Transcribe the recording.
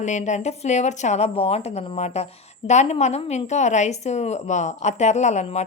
ఏంటంటే ఫ్లేవర్ చాలా బావుంటుందనమాట. దాన్ని మనం ఇంకా రైసు తెరలాలనమాట.